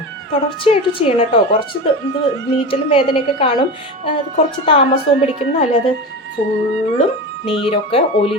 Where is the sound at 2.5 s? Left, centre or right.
Left.